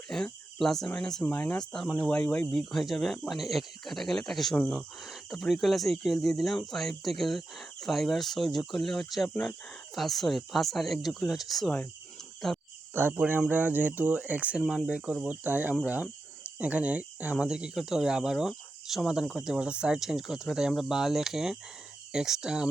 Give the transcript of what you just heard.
প্লাসে মাইনাসে মাইনাস, তার মানে ওয়াই ওয়াই বিয়োগ হয়ে যাবে, মানে এক এক কাটা গেলে তাকে শূন্য। তারপর ইকুয়াল আছে, ইকুয়াল দিয়ে দিলাম। 5 থেকে 5 আর 6 যোগ করলে হচ্ছে আপনার 5, সরি, 5 আর 1 যোগ করলে হচ্ছে 6। তারপরে আমরা যেহেতু এক্সের মান বের করব, তাই আমরা এখানে আমাদের কী করতে হবে? আবারও সমাধান করতে হবে, অর্থাৎ সাইড চেঞ্জ করতে হবে। তাই আমরা বা লিখে এক্সটা।